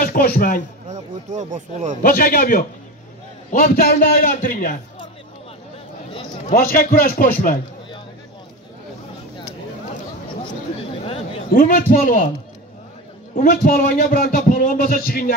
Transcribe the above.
Qo'shmang. Boshqa gap yo'q. Obtarni aylantiringlar. Boshqa kurash qo'shmang. Umid polvon. Umid polvonga bironta polvon bo'lsa chiqinglar.